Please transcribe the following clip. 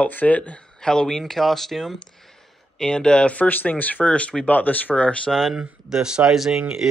Outfit, Halloween costume. And first things first, we bought this for our son. The sizing